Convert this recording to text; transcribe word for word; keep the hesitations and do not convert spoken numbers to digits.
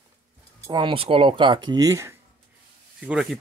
Vamos colocar aqui. Segura aqui.